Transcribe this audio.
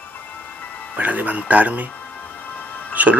Para levantarme, solo.